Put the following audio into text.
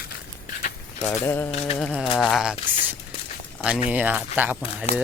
कडक. आणि आता आपण आलेलो.